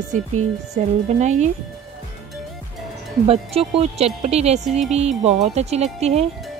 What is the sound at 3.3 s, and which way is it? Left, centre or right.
Speech, right.